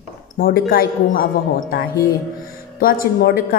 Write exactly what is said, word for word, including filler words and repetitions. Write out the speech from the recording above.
Mordecai kunga ava ho ta hi. To chin Mordecai.